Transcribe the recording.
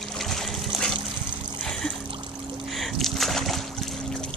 (no speech)